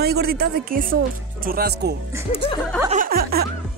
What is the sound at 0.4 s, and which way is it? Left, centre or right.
Speech, right.